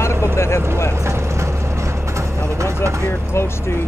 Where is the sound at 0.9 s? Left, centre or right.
Right.